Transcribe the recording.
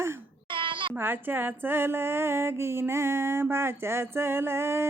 भाच्याचं लगीन, भाच्याचं.